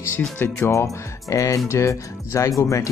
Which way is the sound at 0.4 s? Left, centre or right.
Left.